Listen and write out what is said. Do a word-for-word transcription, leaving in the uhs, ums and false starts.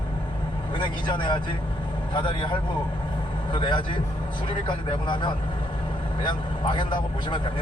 은행 이자 내야지, 다달이 할부 그 내야지, 수리비까지 내고 나면 그냥 망한다고 보시면 됩니다.